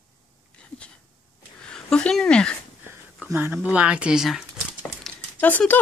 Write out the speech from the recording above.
Hoef je niet meer. Kom maar, dan bewaar ik deze. Dat is hem toch.